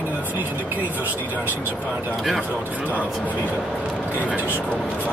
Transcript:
Vliegende kevers die daar sinds een paar dagen in grote getalen omvliegen. Kevertjes komen.